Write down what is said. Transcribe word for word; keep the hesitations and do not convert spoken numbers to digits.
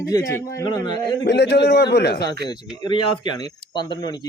ചേച്ചി, നിങ്ങളൊന്ന് പിന്നെ ഒരു കുഴപ്പമില്ല. റിയാസ്ക്കാണ് പന്ത്രണ്ട് മണിക്ക്.